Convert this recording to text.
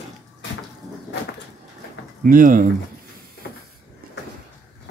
Nee.